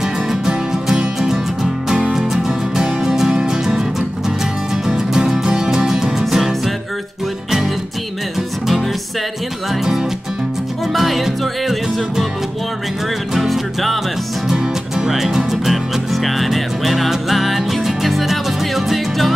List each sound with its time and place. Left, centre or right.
0.9 s music: centre
4.8 s music: centre
10.9 s music: centre
13.5 s music: centre
14.5 s music: centre
15.0 s music: centre